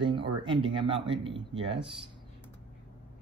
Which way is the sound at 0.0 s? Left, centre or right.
Centre.